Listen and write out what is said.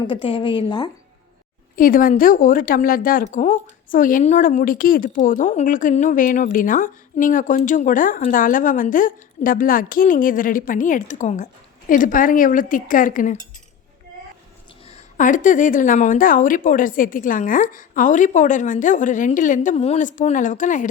நமக்கு தேவையில்லை. இது வந்து ஒரு டம்ளர் தான் இருக்கும். ஸோ என்னோடய முடிக்கு இது போதும். உங்களுக்கு இன்னும் வேணும் அப்படின்னா நீங்கள் கொஞ்சம் கூட அந்த அளவை வந்து டபுள் ஆக்கி நீங்கள் இதை ரெடி பண்ணி எடுத்துக்கோங்க. இது பாருங்கள் எவ்வளோ திக்காக இருக்குன்னு. அடுத்தது இதில் நம்ம வந்து அவுரி பவுடர் சேர்த்திக்கலாங்க. அவுரி பவுடர் வந்து ஒரு 2லேருந்து 3 ஸ்பூன் அளவுக்கு நான்